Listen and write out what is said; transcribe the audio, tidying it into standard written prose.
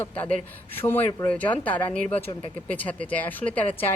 তাদের সময়ের প্রয়োজন, তারা নির্বাচনটাকে পেছাতে চায়। আসলে তারা চায়।